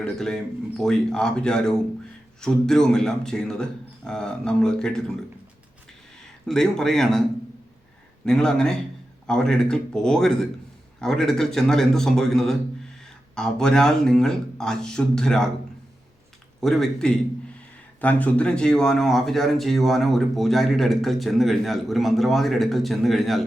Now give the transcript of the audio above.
അടുക്കലേയും പോയി ആഭിചാരവും ക്ഷുദ്രവുമെല്ലാം ചെയ്യുന്നത് നമ്മൾ കേട്ടിട്ടുണ്ട്. ദൈവം പറയുകയാണ്, നിങ്ങളങ്ങനെ അവരുടെ അടുക്കൽ പോകരുത്. അവരുടെ അടുക്കൽ ചെന്നാൽ എന്ത് സംഭവിക്കുന്നത്? അവരാൽ നിങ്ങൾ അശുദ്ധരാകും. ഒരു വ്യക്തി താൻ ക്ഷുദ്രം ചെയ്യുവാനോ ആഭിചാരം ചെയ്യുവാനോ ഒരു പൂജാരിയുടെ അടുക്കൽ ചെന്ന് കഴിഞ്ഞാൽ, ഒരു മന്ത്രവാദിയുടെ അടുക്കൽ ചെന്ന് കഴിഞ്ഞാൽ.